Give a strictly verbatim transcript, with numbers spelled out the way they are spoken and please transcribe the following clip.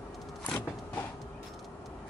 (no speech)